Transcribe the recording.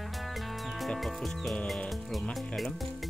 Nah, kita fokus ke rumah dalam.